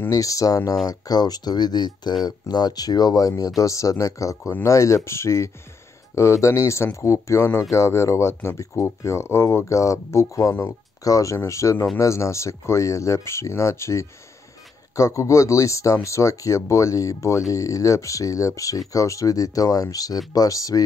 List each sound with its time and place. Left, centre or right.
0.1 s speech: left